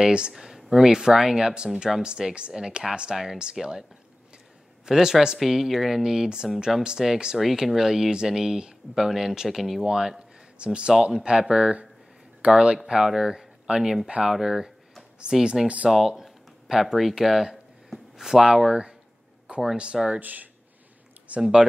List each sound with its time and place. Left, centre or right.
0.0 s speech: right
0.3 s speech: centre
4.8 s speech: centre
6.2 s speech: right
7.3 s speech: centre
10.6 s speech: right
15.9 s a sound: centre
16.8 s speech: centre
19.8 s speech: right
20.2 s speech: right
21.4 s speech: centre